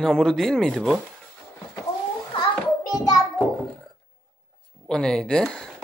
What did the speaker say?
Hamuru değil miydi bu? O hamur bir de bu. O neydi?